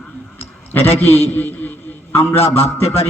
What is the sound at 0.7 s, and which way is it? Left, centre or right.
A man's voice, left.